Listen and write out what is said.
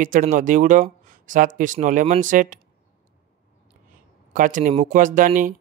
પિત્તળનો દીવડો, 7 પીસનો lemon set, કાચની મુખવાસદાની.